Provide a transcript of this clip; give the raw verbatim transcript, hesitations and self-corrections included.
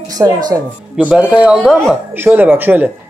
Bir saniye, bir saniye. Yo, Berkay aldı ama şöyle bak şöyle.